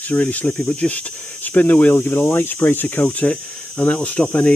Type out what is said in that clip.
It's really slippy, but just spin the wheel, give it a light spray to coat it, and that will stop any